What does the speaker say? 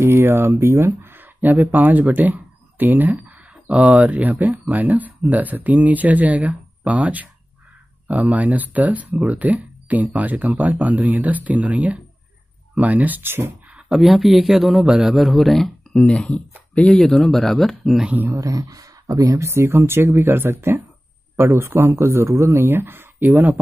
B1 यहाँ पे 5/3 है और यहाँ पे -10 है, 3 नीचे आ जाएगा, 5 -10 गुणते 3, 5 एकम 5, 5 दूनी 10, 3 दूनी -6। अब यहाँ पे ये क्या दोनों बराबर हो रहे हैं? नहीं भैया, ये दोनों बराबर नहीं हो रहे हैं। अब यहाँ पे सी को हम चेक भी कर सकते हैं, पर उसको हमको ज़रूरत नहीं है। A1।